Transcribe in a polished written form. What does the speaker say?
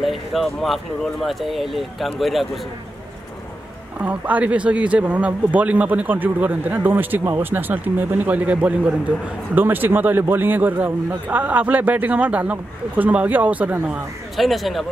र म आफ्नो रोलमा चाहिँ अहिले काम गरिरहेको छु। आरिफ यसअघि चाहिँ भनौँ न बलिङमा पनि कन्ट्रिब्युट गर्नुहुन्थ्यो होइन, डोमेस्टिकमा होस् नेसनल टिममा पनि कहिलेकाहीँ बलिङ गर्नुहुन्थ्यो। डोमेस्टिकमा त अहिले बलिङै गरेर आउनुहुन्न, आफूलाई ब्याटिङमा ढाल्न खोज्नुभयो कि अवसर नआयो? छैन।